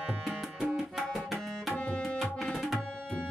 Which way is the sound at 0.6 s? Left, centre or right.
Centre.